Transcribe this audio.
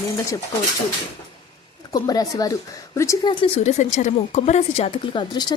సమయంగా చెప్పుకోవచ్చు. కుంభరాశి వారు వృశ్చిక రాశిలో సూర్య సంచారము కుంభరాశి జాతకులకు అదృష్టాన్ని.